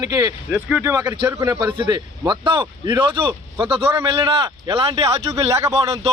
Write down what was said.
Rescue team అక్కడ చేరుకునే పరిస్థితి. మొత్తం ఈ రోజు కొంత దూరం వెళ్ళినా ఎలాంటి ఆచూకీ లేకపోవడంతో.